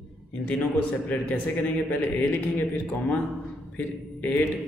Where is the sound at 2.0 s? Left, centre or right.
Left.